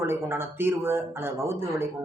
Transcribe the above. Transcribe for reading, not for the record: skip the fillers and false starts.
வலிக்கு உண்டான தீர்வு அல்லது வவுத்து வலிக்கு.